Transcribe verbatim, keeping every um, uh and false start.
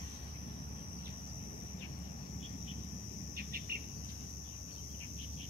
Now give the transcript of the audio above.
(no speech)